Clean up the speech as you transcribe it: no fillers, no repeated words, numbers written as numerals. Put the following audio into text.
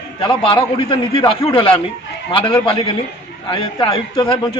त्याला 12 कोटीचा निधी राखीव ठेवला आम्ही महानगरपालिकेने आणि त्या आयुक्त साहेबांचे.